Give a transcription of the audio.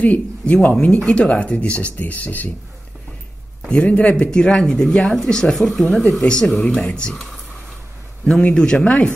Gli uomini idolatri di se stessi, sì. Li renderebbe tiranni degli altri se la fortuna dettesse loro i mezzi. Non indugia mai.